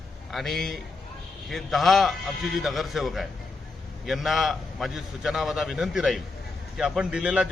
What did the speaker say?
आणि हे 10 आमची जी नगरसेवक आहेत यांना माझी सूचना वजा विनंती राहील की आपण दिलेला.